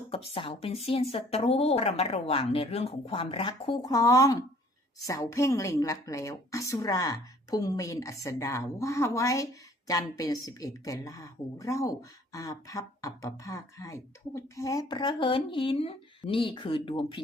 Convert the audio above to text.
กับเสาเป็นเสี้ยนศัตรูระมัดระวังในเรื่องของความรักคู่ครอง เสาเพ่งเล็งรักแล้ว อสุราภูมิเมนอัสดาว่าไว้ จันทร์เป็น11แก่ลาหูเร่า อาภัพอัปภาคให้โทษแท้ประเหินหิน นี่คือดวงพิ